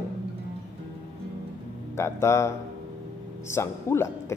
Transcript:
Kata sang ulat.